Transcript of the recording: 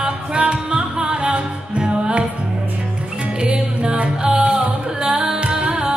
I've cried my heart out, now I've had enough of love.